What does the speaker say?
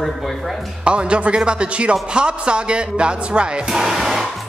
Boyfriend. Oh, and don't forget about the Cheeto Pop Socket. That's right.